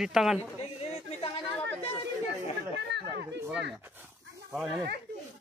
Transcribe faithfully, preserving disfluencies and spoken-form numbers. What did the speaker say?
Di tangan. Kepalanya. Kepalanya nih.